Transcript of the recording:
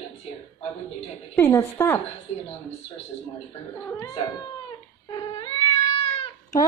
Here. Why wouldn't you take the case? Peanut, stop. Because the anonymous source is Marty Bird. So.